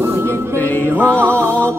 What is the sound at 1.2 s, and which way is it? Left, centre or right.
Music, right.